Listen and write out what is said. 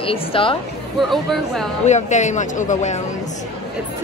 Stuff. We're overwhelmed. We are very much overwhelmed. It's